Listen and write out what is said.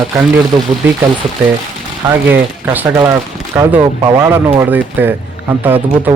ಕಂಡಿಡಿದು ಬುದ್ಧಿ ಕಲಿಸುತ್ತೆ. ಹಾಗೆ ಕಷ್ಟಗಳ ಕಳೆದು ಪವಾಡನ್ನು ಹೊಡೆಯುತ್ತೆ ಅಂತ ಅದ್ಭುತ.